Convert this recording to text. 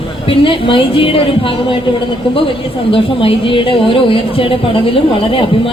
പിന്നെ മൈജിയുടെ ഒരു ഭാഗമായിട്ട് ഇവിടെ നിൽക്കുമ്പോൾ വലിയ സന്തോഷം. മൈജിയുടെ ഓരോ ഉയർച്ചയുടെ പടവിലും വളരെ അഭിമാനം.